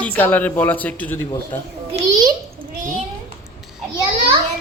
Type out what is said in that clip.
কি কালারের বল আছে একটু যদি বলতা? Green, green, yellow.